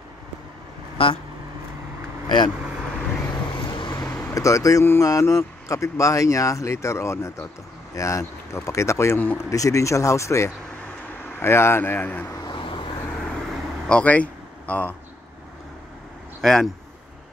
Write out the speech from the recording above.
Ha? Ayan. Ito yung ano, kapitbahay niya later on. Ito. Ayan. Ito, pakita ko yung residential house to eh. Ayan, ayan, ayan. Okay? Oh. Ayan.